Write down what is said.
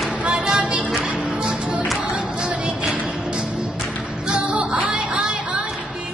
হারাবি এক মুঠো রোদ্দুর দে। কহ আয় আয় আয়।